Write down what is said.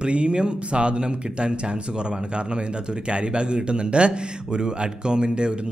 Premium സാധനം കിട്ടാൻ chance കുറവാണ്. കാരണം ഇതിന്റെ അകത്ത് ഒരു ക്യാരി ബാഗ് കിട്ടുന്നുണ്ട്, ഒരു അഡ്കോമിന്റെ ഒരു